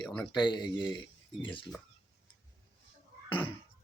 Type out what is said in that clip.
অনেকটাই এগিয়ে গিয়েছিল।